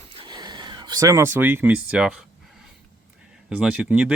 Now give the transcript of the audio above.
Все на своїх місцях. Значить, ніде.